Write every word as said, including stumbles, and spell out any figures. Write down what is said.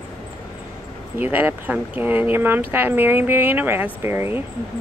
You got a pumpkin. Your mom's got a Marionberry and a raspberry. Mm-hmm.